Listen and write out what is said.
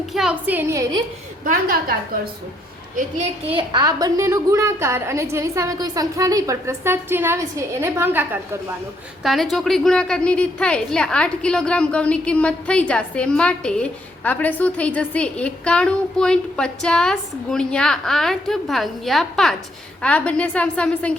સંખ્યા આવશે એની હારે ભાગાકાર કરશું. એટલે કે આ બંનેનો ગુણાકાર અને જેની સામે કોઈ સંખ્યા નહીં પણ પ્રશ્નાર્થ ચિહ્ન આવે છે એને ભાગાકાર કરવાનો. તો આને ચોકડી ગુણાકારની રીત થાય એટલે 8 કિલોગ્રામ ઘઉંની કિંમત થઈ જશે. માટે આપણે શું થઈ જશે? 91.50 ગુણ્યા 8 ભાગ્યા 5. આ બંને સામસામે સંખ્યા.